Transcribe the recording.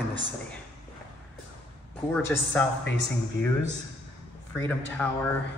In the city. Gorgeous south-facing views, Freedom Tower.